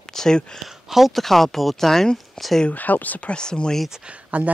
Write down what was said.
to hold the cardboard down to help suppress some weeds, and then